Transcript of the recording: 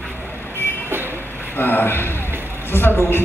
Ah, sasa ndo.